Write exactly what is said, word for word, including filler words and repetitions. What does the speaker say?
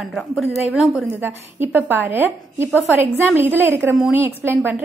பண்றோம். புரிஞ்சுதா? இவ்வளவு புரிஞ்சுதா? இப்ப பாரு, இப்போ ஃபார் எக்ஸாம்பிள் இதுல இருக்கிற மூணையும் எக்ஸ்பிளைன் பண்றேன்.